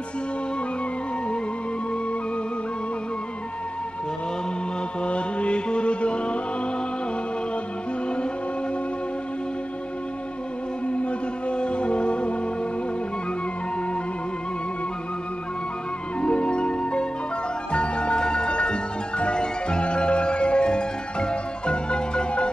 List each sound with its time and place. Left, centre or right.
5.0 s music: left
10.9 s music: left
16.2 s music: left